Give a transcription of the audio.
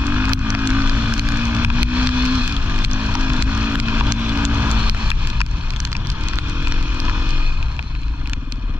(no speech)